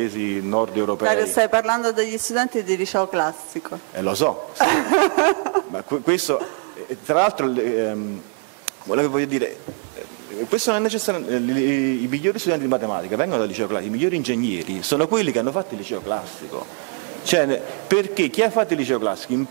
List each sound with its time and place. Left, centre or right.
0.5 s a man's voice: centre
10.5 s speech: centre
17.2 s speech: centre